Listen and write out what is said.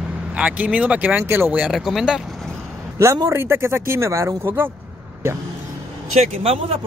Aquí mismo para que vean que lo voy a recomendar. La morrita que está aquí me va a dar un hot dog. Ya. Chequen, vamos a